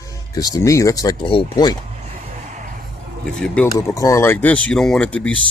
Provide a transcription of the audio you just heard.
Because to me, that's like the whole point. If you build up a car like this, you don't want it to be